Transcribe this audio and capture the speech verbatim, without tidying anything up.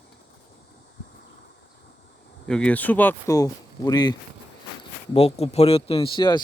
여기에 수박도 우리 먹고 버렸던 씨앗.